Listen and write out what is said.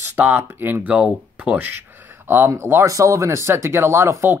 Stop and go push. Lars Sullivan is set to get a lot of focus.